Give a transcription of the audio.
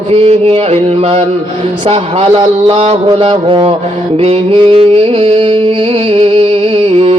ফীহি ইলমান সাহালাল্লাহু লাহু বিহি।